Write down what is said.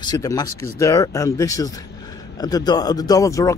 See, the mosque is there, and this is the Dome of the Rock.